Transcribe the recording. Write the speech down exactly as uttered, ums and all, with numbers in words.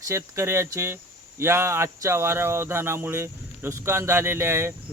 शेतकऱ्याचे या आजच्या वाऱ्यावधानामुळे नुकसान झालेले आहे.